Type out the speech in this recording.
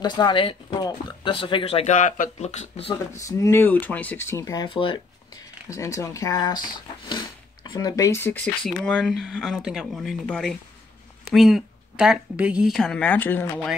That's not it. Well, that's the figures I got, but let's look at this new 2016 pamphlet. There's Enzo and Cass. From the basic 61, I don't think I want anybody. I mean, that Big E kind of matches in a way.